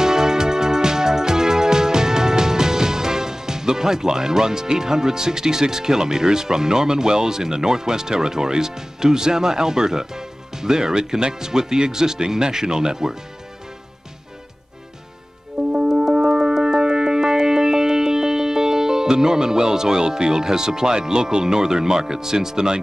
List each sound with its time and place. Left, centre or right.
0.0 s music: centre
15.7 s music: right